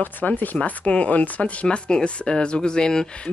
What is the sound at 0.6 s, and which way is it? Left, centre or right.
Speech, left.